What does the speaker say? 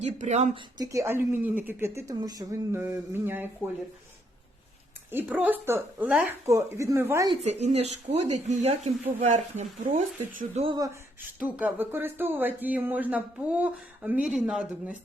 Прям тільки алюміній не кип'яти, тому що він міняє колір. І просто легко відмивається і не шкодить ніяким поверхням. Просто чудова штука. Використовувати її можна по мірі надобності.